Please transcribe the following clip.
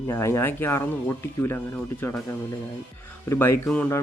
ഞാൻ കാറൊന്നും ഓട്ടിക്കൂല, അങ്ങനെ ഓട്ടിച്ച് നടക്കാനൊന്നുമില്ല. ഞാൻ ഒരു ബൈക്കും കൊണ്ടാണ്.